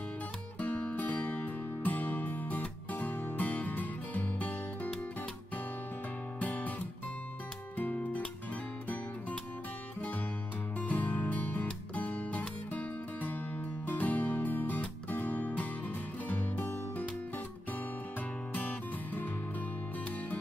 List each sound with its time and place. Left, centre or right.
0.6 s music: left
6.4 s music: left
7.7 s music: left
10.8 s music: left
18.5 s music: left